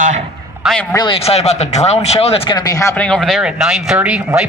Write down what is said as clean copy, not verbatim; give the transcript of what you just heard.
I am really excited about the drone show that's going to be happening over there at 9:30, right